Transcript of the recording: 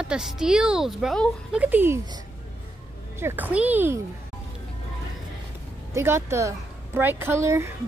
The steels, bro. Look at these. They're clean. They got the bright color.